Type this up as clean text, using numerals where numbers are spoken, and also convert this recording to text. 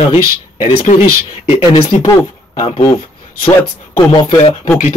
Un riche, un esprit riche, et un esprit pauvre, un pauvre. Soit, comment faire pour quitter